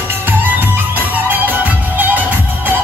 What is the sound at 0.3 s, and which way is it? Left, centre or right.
Music, right.